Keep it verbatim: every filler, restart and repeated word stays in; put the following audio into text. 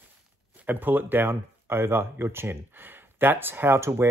and pull it down over your chin. That's how to wear.